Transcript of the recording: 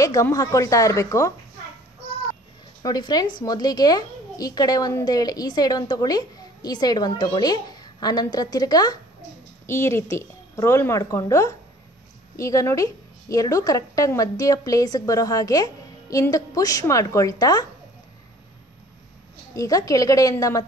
Gum ಹಾಕ್ಕೊಳ್ತಾ ಇರಬೇಕು. ನೋಡಿ ಫ್ರೆಂಡ್ಸ್, ಮೊದಲಿಗೆ ಈ ಕಡೆ ಒಂದು ಈ ಸೈಡ್ ಒಂದು ತೊಗೊಳ್ಳಿ, ಈ ಸೈಡ್ ಒಂದು ತೊಗೊಳ್ಳಿ. ಆನಂತರ ತಿರ್ಗಾ ಈ ರೀತಿ ರೋಲ್ ಮಾಡಿಕೊಂಡು ಈಗ ನೋಡಿ ಎರಡೂ ಕರೆಕ್ಟಾಗಿ ಮಧ್ಯ ಪ್ಲೇಸಿಗೆ ಬರೋ ಹಾಗೆ ಹಿಂದಕ್ಕೆ ಪುಷ್ ಮಾಡ್ಕೊಳ್ತಾ ಈಗ ಕೆಳಗಡೆಯಿಂದ ಮತ್ತೆ.